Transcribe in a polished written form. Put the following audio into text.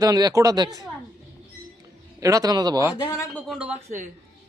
কোটা দেখ, এটা হাতে বান্ধা যাবো। দেখা রাখবো কোনটা বাক্সে।